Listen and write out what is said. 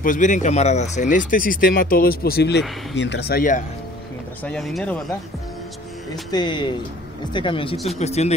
Pues miren, camaradas, en este sistema todo es posible mientras haya dinero, ¿verdad? Este camioncito es cuestión de